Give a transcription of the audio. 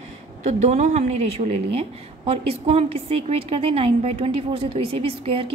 तो दोनों हमने रेशियो ले लिए हैं और इसको हम किससे इक्वेट करते हैं, 9/24 से, तो इसे भी स्क्वायर की।